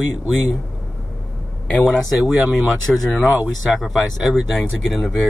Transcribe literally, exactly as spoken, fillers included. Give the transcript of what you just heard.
We, we, and when I say we, I mean my children and all, we sacrifice everything to get in a very